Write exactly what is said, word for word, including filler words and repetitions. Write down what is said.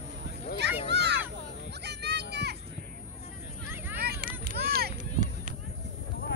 Look at Magnus!